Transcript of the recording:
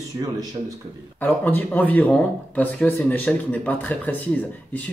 Sur l'échelle de Scoville. Alors on dit environ parce que c'est une échelle qui n'est pas très précise. Il